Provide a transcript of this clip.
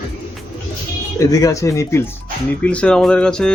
এদিকে আছে নিপিলসের আমাদের কাছে।